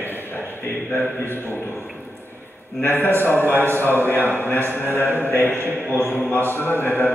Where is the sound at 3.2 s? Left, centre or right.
Left.